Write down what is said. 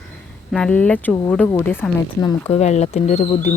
നല്ല ചൂട് കൂടിയ സമയത്ത് നമുക്ക് വെള്ളത്തിന്റെ ഒരു ബുദ്ധിമുട്ട്.